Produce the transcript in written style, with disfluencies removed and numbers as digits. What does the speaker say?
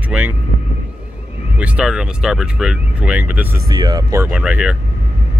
Wing. We started on the starboard bridge wing, but this is the port one right here.